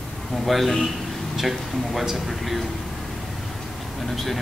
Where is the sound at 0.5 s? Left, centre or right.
Centre.